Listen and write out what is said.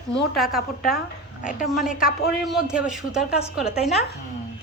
মোটা কাপড়টা, এটা মানে কাপড়ের মধ্যে আবার সুতার কাজ করা, তাই না?